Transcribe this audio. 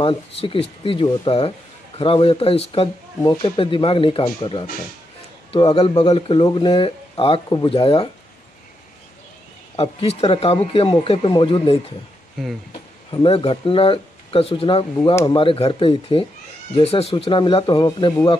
मानसिक स्थिति जो होता है खराब हो जाता है, इसका मौके पे दिमाग नहीं काम कर रहा था। तो अगल बगल के लोग ने आग को बुझाया। अब किस तरह काबू किया, मौके पे मौजूद नहीं थे। हमें घटना का सूचना बुआ हमारे घर पे ही थी। जैसे सूचना मिला तो हम अपने बुआ।